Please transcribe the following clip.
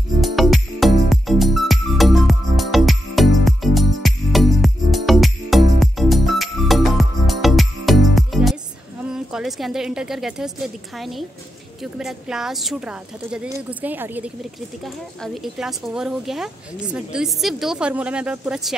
Guys हम college के अंदर इंटर कर गए थे इसलिए दिखाए नहीं क्योंकि मेरा क्लास छूट रहा था, तो जल्दी जल्दी घुस गई। और ये देखिए मेरी कृतिका है, अभी एक क्लास ओवर हो गया है जिसमें सिर्फ दो फार्मूला में पूरा।